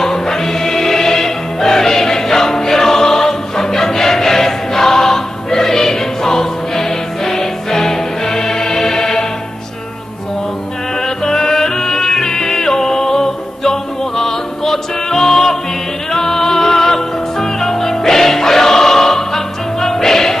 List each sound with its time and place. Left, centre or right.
0.0 s music: centre
11.0 s music: centre